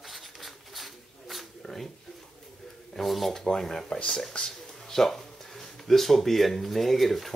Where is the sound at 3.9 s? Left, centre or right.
Left.